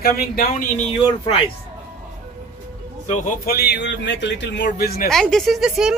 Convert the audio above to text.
Coming down in your price. So hopefully you will make a little more business. And this is the same.